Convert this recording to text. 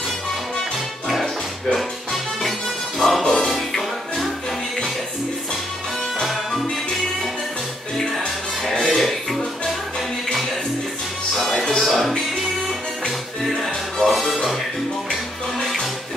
Last. Good. Mambo. And again. Side to side. Cross the front.